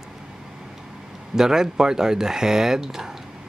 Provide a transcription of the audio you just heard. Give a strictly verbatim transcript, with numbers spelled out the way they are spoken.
The red part are the head.